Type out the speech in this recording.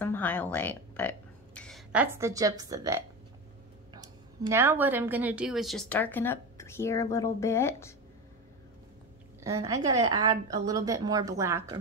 Some highlight, but that's the gist of it. Now what I'm gonna do is just darken up here a little bit. And I gotta add a little bit more black or